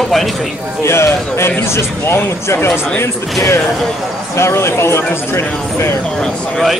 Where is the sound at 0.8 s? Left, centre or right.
Left.